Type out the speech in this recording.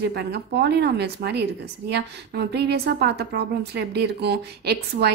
பாருங்கள், பாலினாமியல்ஸ் மாதிரி இருக்குது, சரியா? நம்ம ப்ரீவியஸாக பார்த்த ப்ராப்ளம்ஸில் எப்படி இருக்கும்? X, Y.